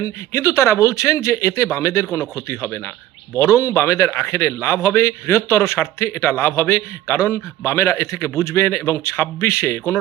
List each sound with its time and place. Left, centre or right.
0.0 s a man's voice: left